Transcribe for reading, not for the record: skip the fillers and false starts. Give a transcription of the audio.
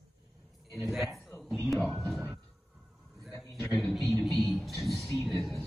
And if that's the lead-off point, does that mean you're in the B2B2C business?